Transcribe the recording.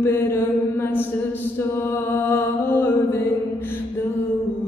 Jupiter, master starving the.